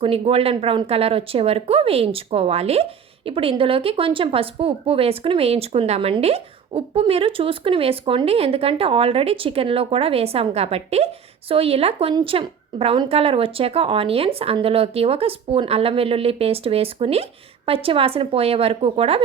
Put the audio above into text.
golden brown colour వచ్చే వరకు వేయించుకోవాలి. ఇప్పుడు ఇందులోకి కొంచెం పసుపు, ఉప్పు వేసుకుని వేయించుకుందామండి. ఉప్పు మీరు చూసుకుని వేసుకోండి, ఎందుకంటే ఆల్రెడీ చికెన్లో కూడా వేసాం కాబట్టి. సో ఇలా కొంచెం బ్రౌన్ కలర్ వచ్చాక ఆనియన్స్, అందులోకి ఒక స్పూన్ అల్లం వెల్లుల్లి పేస్ట్ వేసుకుని పచ్చి వాసన పోయే వరకు కూడా.